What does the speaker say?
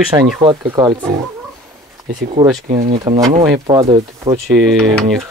Нехватка кальция. Если курочки, они там на ноги падают и прочие у них.